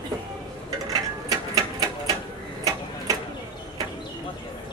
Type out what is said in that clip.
(no speech)